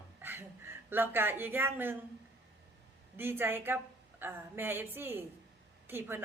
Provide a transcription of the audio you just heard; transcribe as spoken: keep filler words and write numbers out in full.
แล้วก็อีกอย่างหนึ่ง ดีใจกับแม่ FC ที่เพิ่น